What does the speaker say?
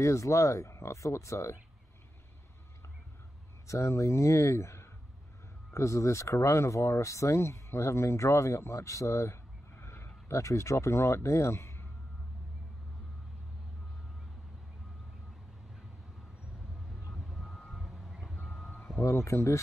Is low. I thought so. It's only new because of this coronavirus thing. We haven't been driving it much, so battery's dropping right down. Idle condition.